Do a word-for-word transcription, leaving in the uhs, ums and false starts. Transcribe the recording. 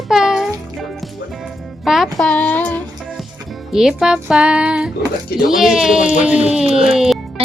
পাপা, এ পাপা, ইয়ে।